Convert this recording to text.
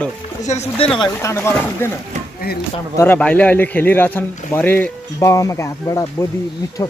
यसरी सुत्दैन भाइ, उतार्नु पर्छ, सुत्दैन। तर भाइले अहिले खेलिरहेछन्, भरे बाबाआमाको हातबाट बोधी मिठो।